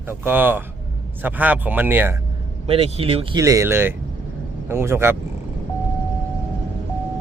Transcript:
แล้วก็ สภาพของมันเนี่ย ไม่ได้ขี้ริ้วขี้เหร่เลย นะคุณผู้ชมครับ